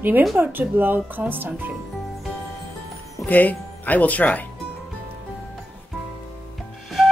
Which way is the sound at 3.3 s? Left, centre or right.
Left.